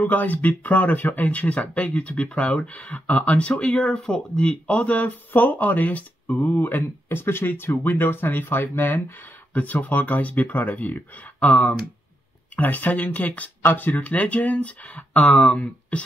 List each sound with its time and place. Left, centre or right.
0.0 s speech: left
9.5 s speech: left